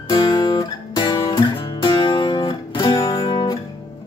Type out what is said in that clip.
(no speech)